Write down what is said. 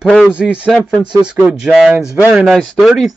Posey, San Francisco Giants. Very nice. 30.